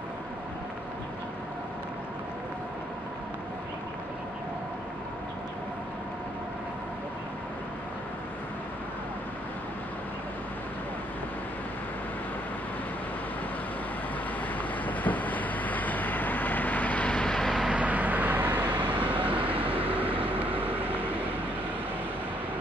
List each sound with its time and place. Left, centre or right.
14.6 s train: left
17.1 s vehicle: centre
17.6 s vehicle: right